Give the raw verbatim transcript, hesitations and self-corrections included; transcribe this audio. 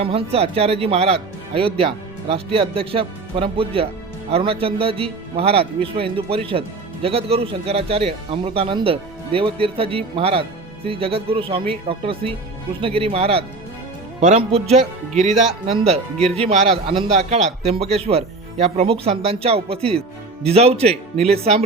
परमहंस आचार्यजी महाराज अयोध्या, राष्ट्रीय अध्यक्ष परमपूज्य अरुणाचंदजी महाराज, विश्व हिंदू परिषद जगद्गुरू शंकराचार्य अमृतानंद देवतीर्थजी महाराज, श्री जगद्गुरू स्वामी डॉक्टर श्री कृष्णगिरी महाराज, परमपूज्य गिरिजानंद गिरजी महाराज, आनंद आखाडा त्र्यंबकेश्वर या प्रमुख संतांच्या उपस्थितीत जिजाऊचे निलेश सांबरे.